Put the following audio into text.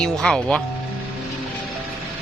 หิวข้าวบ่?